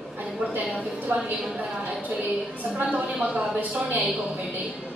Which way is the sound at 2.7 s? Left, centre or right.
Right.